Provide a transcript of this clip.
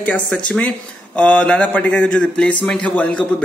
क्या सच में नाना पाटेकर का जो रिप्लेसमेंट है वो अनिल कपूर?